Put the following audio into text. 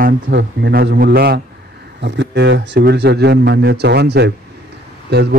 मिनाज मुल्ला, आपले civil surgeon मान्य चव्हाण साहेब, त्याचबरोबर.